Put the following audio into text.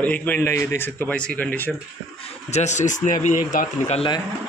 एक मेंढा ये देख सकते हो भाई, इसकी कंडीशन जस्ट इसने अभी एक दांत निकाला है।